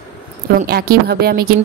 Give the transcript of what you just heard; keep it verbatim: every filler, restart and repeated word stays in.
এবং একইভাবে আমি কিন্তু।